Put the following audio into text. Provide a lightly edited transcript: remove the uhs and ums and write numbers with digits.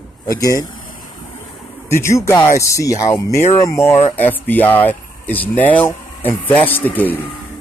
Again, did you guys see how Miramar FBI is now investigating?